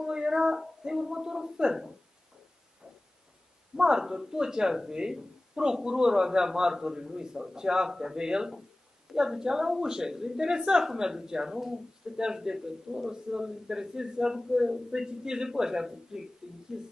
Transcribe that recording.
Era de următorul fel. Martor, tot ce aveai, procurorul avea martorii lui sau ce acte avea el, îi aducea la ușă. Îl interesa cum îi aducea, nu stătea judecătorul să-l intereseze, să aducă, să citeze pe ăștia cu plic închis.